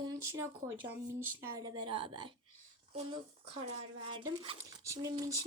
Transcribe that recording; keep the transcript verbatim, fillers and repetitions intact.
Onun içine koyacağım minişlerle beraber. Onu karar verdim. Şimdi miniş.